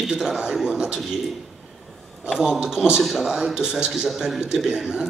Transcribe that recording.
De travail ou un atelier, avant de commencer le travail, de faire ce qu'ils appellent le TBM, hein,